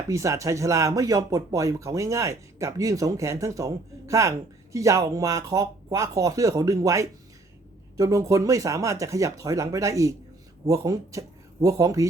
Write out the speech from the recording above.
ปีศาจชายชราไม่ยอมปลดปล่อยเขาง่ายๆกลับยื่นสองแขนทั้งสองข้างที่ยาวออกมาคว้าคอเสื้อเขาดึงไว้ จนมงคลไม่สามารถจะขยับถอยหลังไปได้อีก หัวของผี